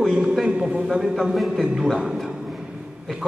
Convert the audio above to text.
Il tempo fondamentalmente è durata. Ecco.